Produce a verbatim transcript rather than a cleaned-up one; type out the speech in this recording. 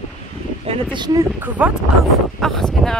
En het is nu kwart over acht in de